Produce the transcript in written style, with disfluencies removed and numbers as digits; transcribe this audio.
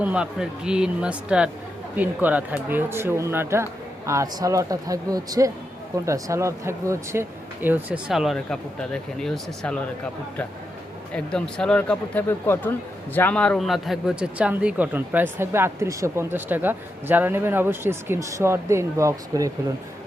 আপনার green mustard pin করা থাকবে। হচ্ছে ওড়নাটা। আর সালোয়ারটা থাকবে হচ্ছে কোনটা, সালোয়ার থাকবে হচ্ছে এ হচ্ছে সালোয়ারের কাপড়টা দেখেন, এ হচ্ছে সালোয়ারের কাপড়টা, একদম সালোয়ার কাপড় থাকবে কটন, জামার ওড়না থাকবে হচ্ছে চান্দি কটন। প্রাইস থাকবে 3850 টাকা। যারা নেবেন অবশ্যই স্ক্রিনশট দিয়ে ইনবক্স করে ফেলুন।